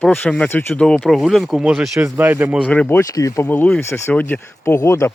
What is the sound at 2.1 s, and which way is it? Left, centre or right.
Speech, right.